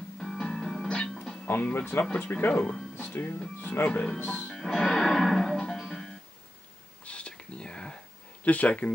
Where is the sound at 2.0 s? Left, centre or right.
Left.